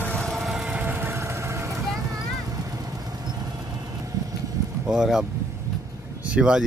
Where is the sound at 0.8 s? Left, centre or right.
Right.